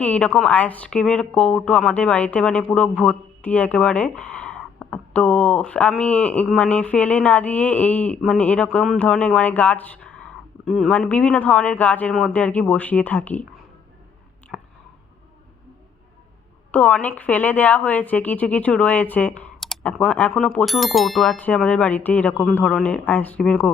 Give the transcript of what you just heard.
এইরকম আইসক্রিমের কৌটো আমাদের বাড়িতে মানে পুরো ভর্তি একেবারে। তো আমি মানে ফেলে না দিয়ে এই মানে এরকম ধরনের মানে গাছ, মানে বিভিন্ন ধরনের গাছের মধ্যে আর কি বসিয়ে থাকি। তো অনেক ফেলে দেওয়া হয়েছে, কিছু কিছু রয়েছে। এখনও প্রচুর কৌটো আছে আমাদের বাড়িতে এরকম ধরনের আইসক্রিমের কৌটো।